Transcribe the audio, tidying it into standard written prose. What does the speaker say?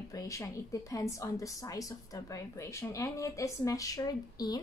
Vibration. It depends on the size of the vibration, and it is measured in